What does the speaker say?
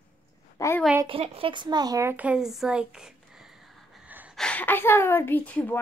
By the way, I couldn't fix my hair because, like, I thought it would be too boring.